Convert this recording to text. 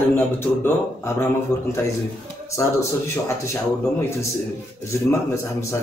ዓለምና ብትርድኦ ኣብርሃም ኣፈወርቂ እንታይ እዩ ዝብል? ጻድቕ ሰብ ሸውዓተ ሻዕ ወደሞ ይትንስእ ይብል። እዚ ድማ መጽሓፍ ምሳሌ።